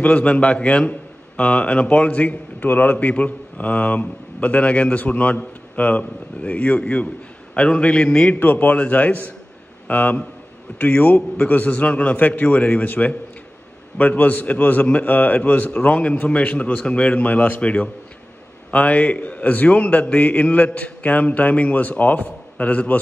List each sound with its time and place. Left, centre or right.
0.0 s a man's voice: left
8.4 s a man's voice: left